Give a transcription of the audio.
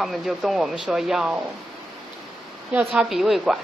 他们就跟我们说要插鼻胃管。